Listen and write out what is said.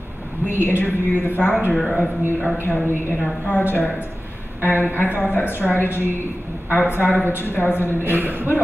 We interview the founder of Mute R. Kelly in our project, and I thought that strategy outside of a 2008 acquittal.